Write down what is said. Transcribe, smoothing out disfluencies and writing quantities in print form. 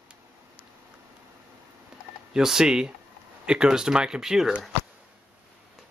You'll see it goes to my computer.